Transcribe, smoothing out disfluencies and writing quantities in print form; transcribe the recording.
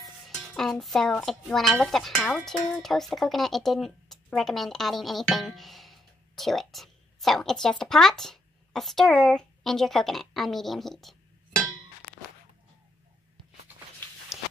And so when I looked up how to toast the coconut, it didn't recommend adding anything to it. So it's just a pot, a stirrer, and your coconut on medium heat.